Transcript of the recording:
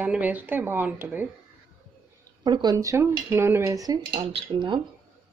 కానీ వేస్తే బాగుంటుంది. ఇప్పుడు కొంచెం నూనె వేసి కాల్చుకుందాం.